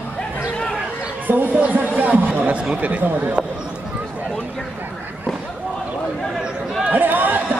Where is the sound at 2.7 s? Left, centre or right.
Right.